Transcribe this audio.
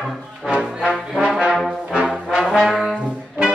(no speech)